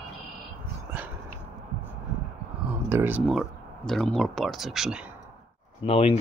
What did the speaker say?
Oh, there is more. There are more parts actually. Now in